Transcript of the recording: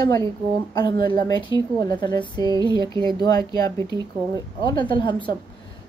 वालेकुम। अल्हम्दुलिल्लाह मैं ठीक हूँ। अल्लाह ताला से यही अकीदा दुआ कि आप भी ठीक होंगे और अल्लाह ताला हम सब।